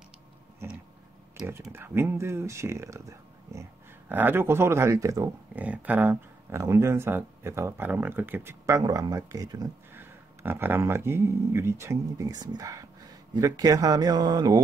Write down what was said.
예, 끼워줍니다. Windshield. 예. 아주 고속으로 달릴 때도 예, 사람 운전석에서 바람을 그렇게 직방으로 안 맞게 해주는 바람막이 유리창이 되겠습니다. 이렇게 하면.